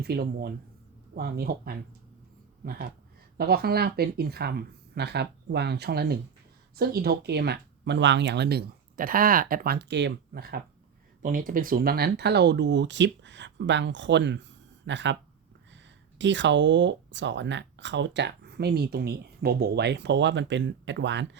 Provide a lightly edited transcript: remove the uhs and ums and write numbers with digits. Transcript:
ฟีโรโมน วางนี้ 6 อัน นะครับ แล้วก็ข้างล่างเป็น income นะครับ วางช่องละ1ซึ่ง intro game อ่ะมันวางอย่างละ1แต่ถ้า advanced game นะครับ ตรงนี้จะเป็น0ดังนั้น ถ้าเราดูคลิปบางคนนะครับ ที่เขาสอนน่ะเขาจะไม่มีตรงนี้โบโบไว้ เพราะว่ามันเป็น advanced.